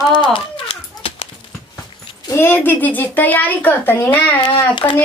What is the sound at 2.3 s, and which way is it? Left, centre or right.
Speech, left.